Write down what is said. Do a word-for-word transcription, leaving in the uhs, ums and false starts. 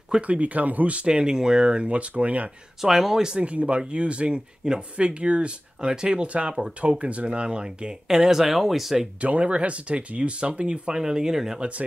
quickly become who's standing where and what's going on. So I'm always thinking about using, you know, figures on a tabletop or tokens in an online game. And as I always say, don't ever hesitate to use something you find on the internet, let's say